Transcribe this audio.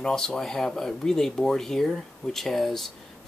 And also I have a relay board here which has